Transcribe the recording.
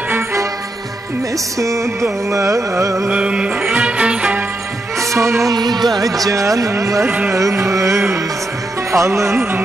Mesut olalım. Sonunda canlarımız alın.